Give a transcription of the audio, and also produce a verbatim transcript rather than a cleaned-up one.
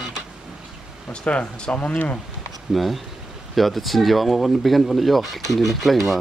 Wat is dat? Dat is allemaal nieuw. Nee. Ja, dit zijn die allemaal van het begin van het jaar, toen die nog klein waren.